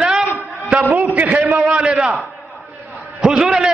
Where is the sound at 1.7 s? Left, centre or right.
Centre.